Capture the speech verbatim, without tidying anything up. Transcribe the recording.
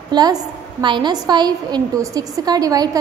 Plus minus five into six का divide.